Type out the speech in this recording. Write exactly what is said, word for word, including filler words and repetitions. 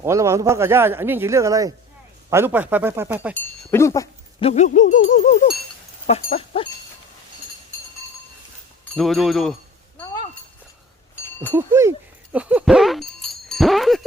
อ๋อระหว่างลูกพักกับย่าไอ้เมี่ยงจะเลือกอะไร ไปลูกไปไปไปไปไปไปไปนู่นไปเร็วเร็วเร็วเร็วเร็วเร็วเร็วไปไปไป ดูดูดู นั่งลง โอ้ย